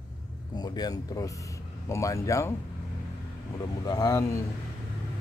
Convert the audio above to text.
kemudian terus memanjang. Mudah-mudahan.